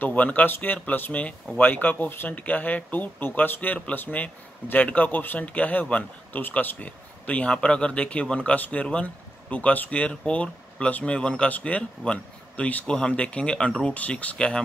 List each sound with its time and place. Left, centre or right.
0.0 s speech: left
8.5 s speech: left
12.9 s speech: centre